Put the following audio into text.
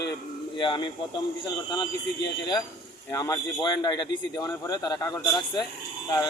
আমি প্রথম বিশালগড় থানা গেছি, গিয়ে সেটা আমার যে বয়ানটা এটা দিছি, দেওয়ানোর পরে তারা কাগজটা রাখছে। তার।